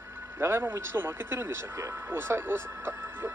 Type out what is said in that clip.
長山も一度負けてるんでしたっけ？